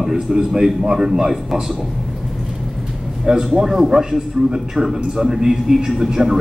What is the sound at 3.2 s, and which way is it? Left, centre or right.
A man's voice, centre.